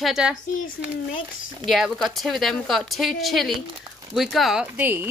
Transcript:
Cheddar. Seasoning mix. Yeah, we've got two of them. We've got two chili. We got these.